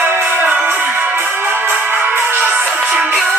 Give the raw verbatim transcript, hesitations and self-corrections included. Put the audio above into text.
She's such a good.